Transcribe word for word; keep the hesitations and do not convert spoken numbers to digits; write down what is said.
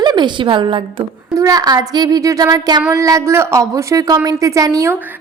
বেশি ভালো লাগতো। বন্ধুরা, আজকের ভিডিওটা আমার কেমন লাগলো অবশ্যই কমেন্টে জানিও।